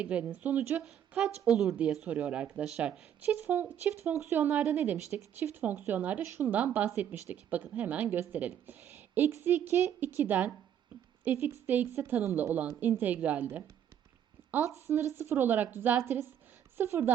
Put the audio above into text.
İntegralin sonucu kaç olur diye soruyor arkadaşlar. Çift fonksiyonlarda ne demiştik? Çift fonksiyonlarda şundan bahsetmiştik. Bakın hemen gösterelim. Eksi 2, 2'den fx dx'e tanımlı olan integralde alt sınırı 0 olarak düzeltiriz. Sıfırdan